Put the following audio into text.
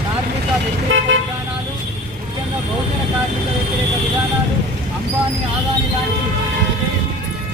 కార్మిక వ్యతిరేక విధానాలు, ముఖ్యంగా బహుజన కార్మిక వ్యతిరేక విధానాలు, అంబానీ, ఆదాని లాంటి విదేశీ.